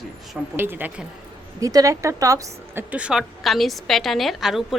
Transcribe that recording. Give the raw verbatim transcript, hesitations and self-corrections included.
সম্পূর্ণ। এই যে দেখেন, ভিতরে একটা টপস, একটু শর্ট কামিজ প্যাটার্নের, আর উপরে।